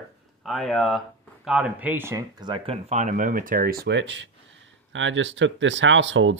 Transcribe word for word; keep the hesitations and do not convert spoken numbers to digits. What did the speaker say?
I uh, got impatient because I couldn't find a momentary switch. I just took this household